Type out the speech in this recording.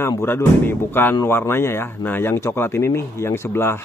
Amburadul ini, bukan warnanya ya. Nah, yang coklat ini nih, yang sebelah